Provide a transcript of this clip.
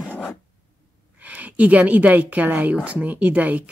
Igen, ideig kell eljutni, ideig.